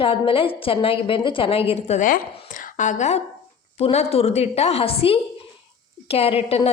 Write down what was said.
ಆದಮೇಲೆ ಚೆನ್ನಾಗಿ ಬೆಂದು ಚೆನ್ನಾಗಿರ್ತದೆ. ಆಗ ಪುನಃ ತುರಿದಿಟ್ಟ ಹಸಿ ಕ್ಯಾರೆಟನ್ನು.